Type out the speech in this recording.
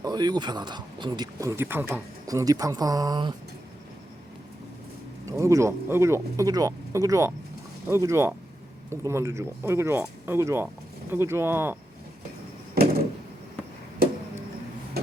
어이구 편하다. 궁디 궁디 팡팡 궁디 팡팡. 어이구 좋아, 어이구 좋아, 어이구 좋아, 어이구 좋아, 어이구 좋아. 목도 만져주고. 어이구 좋아, 어이구 좋아, 어이구 좋아.